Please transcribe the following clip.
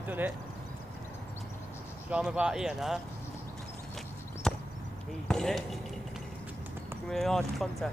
Done it. So I'm about here now. He's done it. Give me a hard contest.